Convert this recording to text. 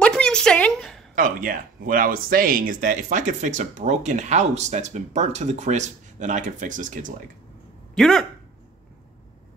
What were you saying? Oh, yeah. What I was saying is that if I could fix a broken house that's been burnt to the crisp, then I could fix this kid's leg. You don't...